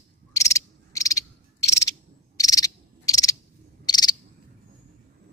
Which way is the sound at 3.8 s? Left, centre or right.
Centre.